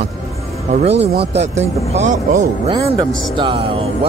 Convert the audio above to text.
I really want that thing to pop. Oh, random style.